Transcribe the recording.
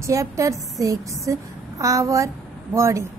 Chapter 6, Our Body.